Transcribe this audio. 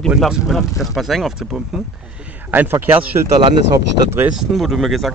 Und das Bassin aufzupumpen. Ein Verkehrsschild der Landeshauptstadt Dresden, wo du mir gesagt